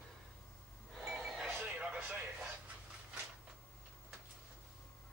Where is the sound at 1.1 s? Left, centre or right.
Centre.